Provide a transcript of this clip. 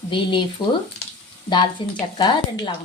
Be leaf, దాల్చిన చెక్క, 2 లవంగాలు.